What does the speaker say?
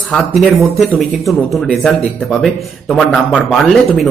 7 দিনের মধ্যে তুমি কিন্তু নতুন রেজাল্ট দেখতে পাবে। তোমার নাম্বার বাড়লে তুমি।